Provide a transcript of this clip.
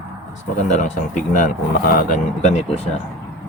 Mas maganda lang siyang tignan kung nakaganito siya.